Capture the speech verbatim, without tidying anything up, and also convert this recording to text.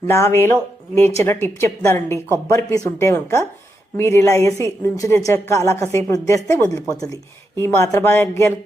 నా వేలో నేను చిన్న టిప్ చెప్తున్నానండి. కొబ్బరి పీస్ ఉంటే కనుక మీరు ఇలా వేసి నుంచి చెక్క అలా కాసేపు రుద్దేస్తే వదిలిపోతుంది. ఈ మాత్ర భాగ్యానికి.